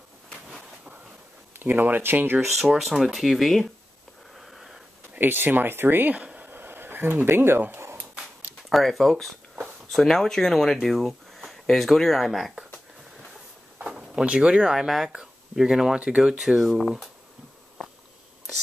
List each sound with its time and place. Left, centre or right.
1.6 s speech: right
2.5 s speech: centre
4.4 s a sound: centre
5.2 s speech: right
6.1 s a sound: right
8.6 s speech: centre
13.8 s speech: centre